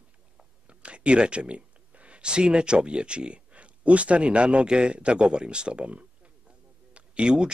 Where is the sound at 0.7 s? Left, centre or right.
Right.